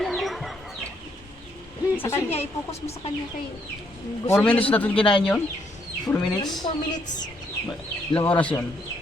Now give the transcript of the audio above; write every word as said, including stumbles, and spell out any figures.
Sa kanya, i-focus mo sa kanya kay... four minutes na itong kinain yun? four minutes? four minutes. Ilang oras yun?